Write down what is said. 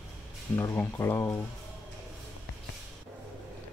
ନରକଙ୍କାଳ।